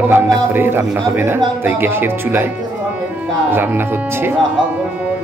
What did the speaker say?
রান্না করে রান্না হবে না, তাই গ্যাসের চুলায় রান্না হচ্ছে।